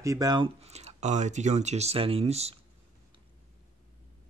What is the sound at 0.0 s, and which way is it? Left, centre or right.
Speech, centre.